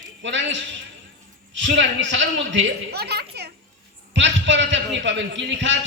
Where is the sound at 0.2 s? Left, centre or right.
Right.